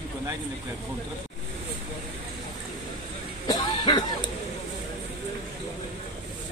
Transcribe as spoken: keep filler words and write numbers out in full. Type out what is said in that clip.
Кога најде некоја контра.